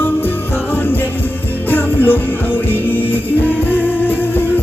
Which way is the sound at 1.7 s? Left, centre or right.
Left.